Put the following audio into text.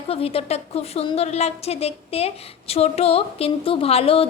দেখো ভিতরটা খুব সুন্দর লাগছে দেখতে, ছোট কিন্তু ভালো।